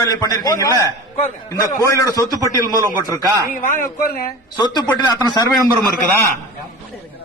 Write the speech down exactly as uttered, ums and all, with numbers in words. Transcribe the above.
பண்ணிருக்கீங்கல்ல, இந்த கோயிலோட சொத்து பட்டியல் முதல்ல உங்கள்ட்ட இருக்கா? நீங்க வாங்க, உட்காருங்க. சொத்து பட்டியல் அத்தனை சர்வே நம்பரும் இருக்குதா?